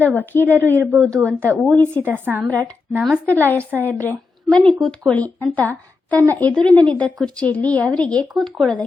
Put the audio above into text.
ವಕೀಲರು ಇರ್ಬೋದು ಅಂತ ಊಹಿಸಿದ ಸಾಮ್ರಾಟ್, ನಮಸ್ತೆ ಲಾಯರ್ ಸಾಹೇಬ್ರೆ, ಬನ್ನಿ ಕೂತ್ಕೊಳ್ಳಿ ಅಂತ ತನ್ನ ಎದುರಿನಲ್ಲಿದ್ದ ಕುರ್ಚಿಯಲ್ಲಿ ಅವರಿಗೆ ಕೂತ್ಕೊಳ್ಳೋದಕ್ಕೆ.